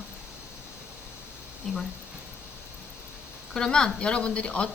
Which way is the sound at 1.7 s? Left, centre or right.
Centre.